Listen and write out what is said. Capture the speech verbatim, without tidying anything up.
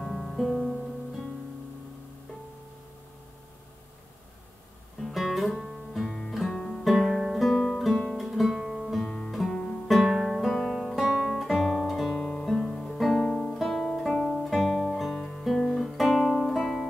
(no speech)